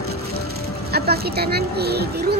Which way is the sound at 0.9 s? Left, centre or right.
Right.